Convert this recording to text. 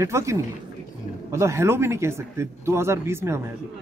Network ही नहीं है, मतलब हेलो भी नहीं कह सकते। 2020 में हम हैं अभी।